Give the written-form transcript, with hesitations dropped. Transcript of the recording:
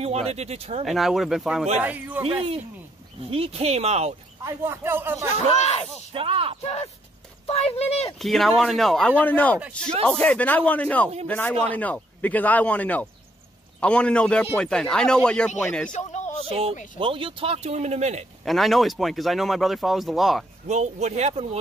You wanted to determine. And I would have been fine with that. Why are you arresting me? He came out. I walked out of my Just stop. Just 5 minutes. Keegan, I want to know. I want to know. Just Okay, then I want to know. Then I want to know. Because I want to know. I want to know their point then. I know what your point is. So, well, you'll talk to him in a minute. And I know his point because I know my brother follows the law. Well, what happened was.